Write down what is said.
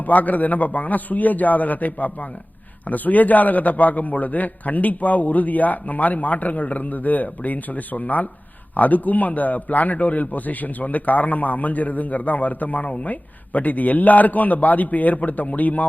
பார்க்குறது என்ன பார்ப்பாங்கன்னா சுய ஜாதகத்தை பார்ப்பாங்க. அந்த சுய ஜாதகத்தை பார்க்கும் பொழுது கண்டிப்பாக உறுதியாக இந்த மாதிரி மாற்றங்கள் இருந்தது அப்படின்னு சொல்லி சொன்னால் அதுக்கும் அந்த பிளானட்டோரியல் பொசிஷன்ஸ் வந்து காரணமாக அமைஞ்சிருதுங்கிறது தான் வருத்தமான உண்மை. பட் இது எல்லாருக்கும் அந்த பாதிப்பை ஏற்படுத்த முடியுமா?